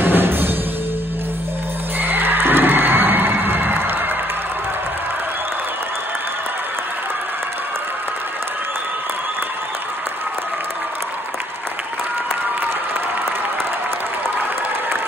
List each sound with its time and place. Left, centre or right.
0.0 s music: right
2.0 s neigh: right